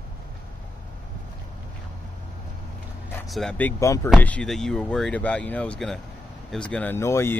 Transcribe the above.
So that big bumper issue that you were worried about, you know, it was gonna annoy you.